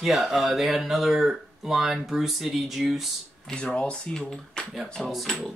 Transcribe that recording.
Yeah, they had another line, Brewcity Juice. These are all sealed. Yeah, all sealed.